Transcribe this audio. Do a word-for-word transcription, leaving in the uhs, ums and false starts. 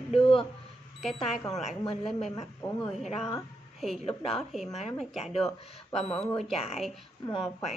Đưa cái tay còn lại của mình lên bề mặt của người đó, thì lúc đó thì máy nó mới chạy được. Và mọi người chạy một khoảng.